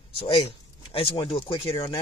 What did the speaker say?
So, hey, I just want to do a quick hitter on that.